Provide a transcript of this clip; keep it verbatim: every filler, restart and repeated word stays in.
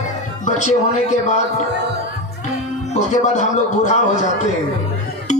बच्चे होने के बाद उसके बाद हम लोग बूढ़ा हो जाते हैं।